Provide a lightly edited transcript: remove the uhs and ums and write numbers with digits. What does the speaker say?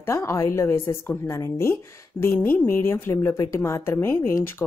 ఆయిల్లో వేసేసుకుంటున్నానండి. దీన్ని మీడియం ఫ్లేమ్లో పెట్టి మాత్రమే వేయించుకోవాలి.